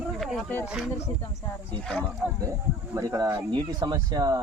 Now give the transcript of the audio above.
పేరు Seethamma sir. Seethamma, okay. మరి ఇక్కడ నీటి సమస్య.